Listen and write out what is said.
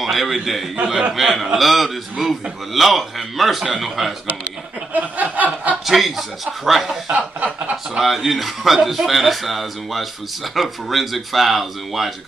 Every day. You're like, man, I love this movie, but Lord have mercy, I know how it's going to end. Jesus Christ. So I just fantasize and watch for Forensic Files and watch it.